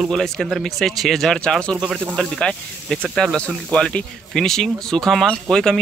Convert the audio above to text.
गोला इसके अंदर मिक्स है। 6400 रुपये प्रति क्विंटल बिका है। देख सकते हैं आप लहसुन की क्वालिटी, फिनिशिंग, सूखा माल, कोई कमी।